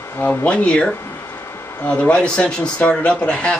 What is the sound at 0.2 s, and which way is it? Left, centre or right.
Speech, centre.